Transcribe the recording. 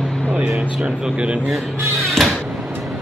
Oh yeah, it's starting to feel good in here.